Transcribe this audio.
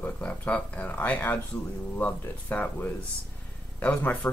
laptop, and I absolutely loved it. That was my first.